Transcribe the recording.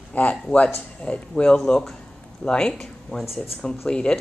at what it will look like once it's completed.